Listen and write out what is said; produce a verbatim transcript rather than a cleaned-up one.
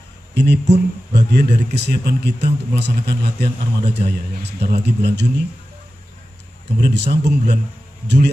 Ini pun bagian dari kesiapan kita untuk melaksanakan latihan Armada Jaya yang sebentar lagi bulan Juni, kemudian disambung bulan Juli.